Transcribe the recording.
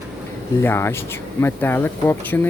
Лящ, метелик копчений.